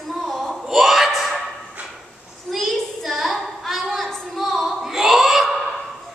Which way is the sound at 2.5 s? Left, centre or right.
Centre.